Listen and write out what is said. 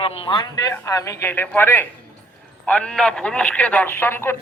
ব্রহ্মাণ্ডে আমি গেলে পরে অন্য পুরুষকে দর্শন করতে।